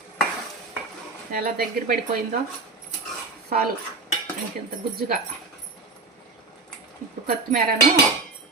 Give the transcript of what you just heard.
ఎలా దగ్గర పడిపోయిందో చాలు, ఇంకెంత గుజ్జుగా. ఇప్పుడు కొత్తిమీరను.